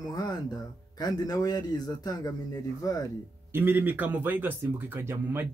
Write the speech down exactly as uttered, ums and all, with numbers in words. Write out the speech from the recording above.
Muhanda kandi nawe yarize atanga minerivare. Imirimo ikamuvaho igasimbuka ikajya mu.